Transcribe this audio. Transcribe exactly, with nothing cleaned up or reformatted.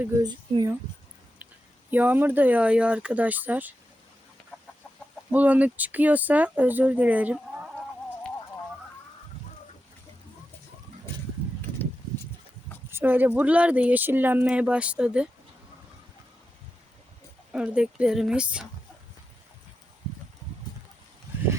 Gözükmüyor. Yağmur da yağıyor arkadaşlar. Bulanık çıkıyorsa özür dilerim. Şöyle buralar da yeşillenmeye başladı. Ördeklerimiz.